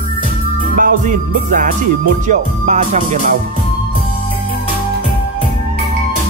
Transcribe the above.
Bao zin, mức giá chỉ 1.300.000 đồng.